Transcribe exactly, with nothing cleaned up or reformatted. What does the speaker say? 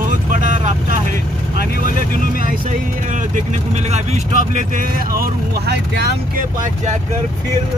बहुत बड़ा राब्ता है। आने वाले दिनों में ऐसा ही देखने को मिलेगा। अभी स्टॉप लेते हैं और वहाँ डैम के पास जाकर फिर।